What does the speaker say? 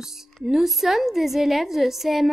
Nous sommes des élèves de CM1.